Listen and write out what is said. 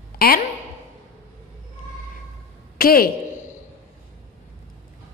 N G.